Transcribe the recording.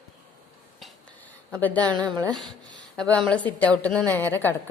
അപ്പോൾ ഇതാണ് നമ്മൾ സിറ്റ് ഔട്ടിൽ നിന്ന് നേരെ.